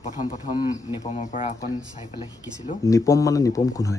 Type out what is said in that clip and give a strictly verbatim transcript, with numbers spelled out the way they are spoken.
প্ৰথম প্ৰথম নিপমৰ পৰা অকণ চাই পেলাই শিকিছিলোঁ। নিপম মানে নিপম কোন হয়?